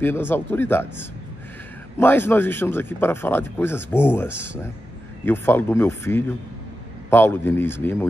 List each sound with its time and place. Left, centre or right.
0.0 s speech: centre